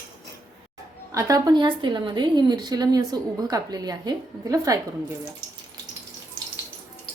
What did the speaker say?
आता आपण ह्याच तेलामध्ये ही मिरचीला मी असं उभं कापलेली आहे, तिला फ्राय करून घेऊया.